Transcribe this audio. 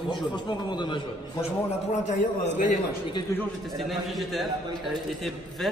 Franchement, vraiment dommage. Ouais. Franchement, là pour l'intérieur, Il y a quelques jours, j'ai testé une AMG GTR, elle était verte.